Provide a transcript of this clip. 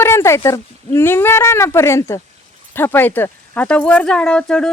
पर्यंत आहे तर निम्म्या रानापर्यंत ठपायचं. आता वर झाडावर चढून.